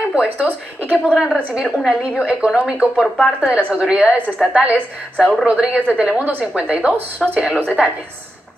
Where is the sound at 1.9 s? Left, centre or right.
Right.